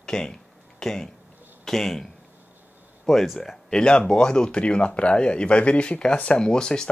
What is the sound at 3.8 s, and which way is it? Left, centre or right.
Speech, centre.